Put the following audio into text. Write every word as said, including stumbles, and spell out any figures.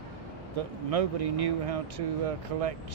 That nobody knew how to uh, collect.